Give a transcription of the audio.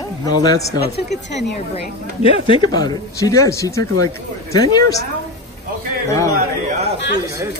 And all that stuff. I took a 10-year break. Yeah, think about it. She did. She took like 10 years? Okay, everybody. Wow.